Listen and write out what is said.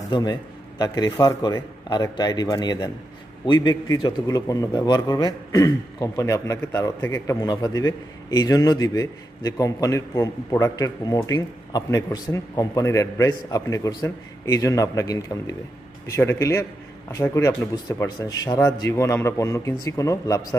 মাধ্যমে তাকে রেফার করে আর একটা আইডি বানিয়ে দেন। ওই ব্যক্তি যতগুলো পণ্য ব্যবহার করবে, কোম্পানি আপনাকে তার থেকে একটা মুনাফা দিবে। এই জন্য দিবে যে কোম্পানির প্রোডাক্টের প্রমোটিং আপনি করছেন, কোম্পানির অ্যাডভাইস আপনি করছেন, এই জন্য আপনাকে ইনকাম দিবে। বিষয়টা ক্লিয়ার? আশা করি আপনি বুঝতে পারছেন। সারা জীবন আমরা পণ্য কিনছি কোনো লাভ।